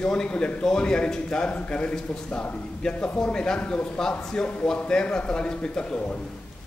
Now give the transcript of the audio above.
Con gli attori a recitare su carrelli spostabili, piattaforme ai lati dello spazio o a terra tra gli spettatori.